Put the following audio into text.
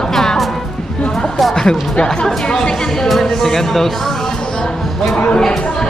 Second dose. Second dose.